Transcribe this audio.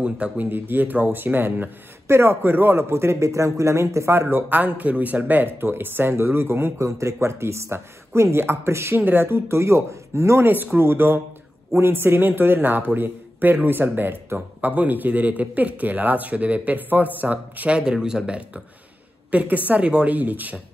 Punta, quindi dietro a Osimhen. Però quel ruolo potrebbe tranquillamente farlo anche Luis Alberto, essendo lui comunque un trequartista. Quindi, a prescindere da tutto, io non escludo un inserimento del Napoli per Luis Alberto. Ma voi mi chiederete perché la Lazio deve per forza cedere Luis Alberto? Perché Sarri vuole Ilic.